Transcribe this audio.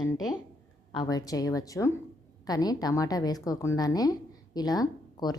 అంటే అవాయిడ్ చేయవచ్చు. కానీ టమాటా వేసుకోకుండానే ఇలా కూర.